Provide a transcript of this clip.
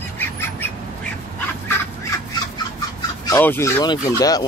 Oh, she's running from that one.